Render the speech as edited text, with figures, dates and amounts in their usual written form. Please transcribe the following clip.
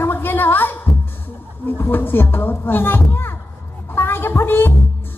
เมื่อกี้นะเฮ้ย ไม่คุ้นเสียงรถว่ะ ยังไงเนี่ย ตายกันพอดี